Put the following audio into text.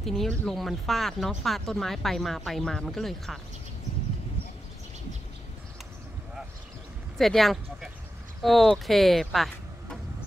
ทีนี้ลมมันฟาดเนาะฟาดต้นไม้ไปมาไปมามันก็เลยขาด เสร็จยัง โอเค ไป